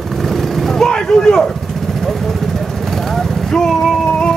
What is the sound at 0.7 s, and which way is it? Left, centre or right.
Vehicle, centre.